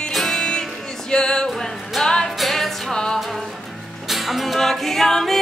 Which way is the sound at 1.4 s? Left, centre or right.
Centre.